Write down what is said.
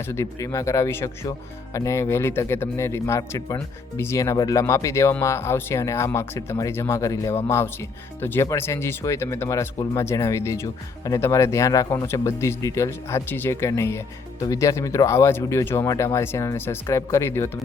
સુધી ફ્રીમાં કરાવી શકશો અને વહેલી તકે તમને માર્કશીટ પણ બીજી એના બદલામાં આપી દેવામાં આવશે અને આ માર્કશીટ તમારી જમા કરી લેવામાં આવશે. તો જે પણ ચેન્જીસ હોય તમે તમારા સ્કૂલમાં જણાવી દેજો અને તમારે ધ્યાન રાખવાનું છે બધી જ ડિટેલ્સ સાચી છે કે નહીં એ. તો વિદ્યાર્થી મિત્રો, આવા જ વિડીયો જોવા માટે અમારી ચેનલને સબસ્ક્રાઈબ કરી દો. તમને.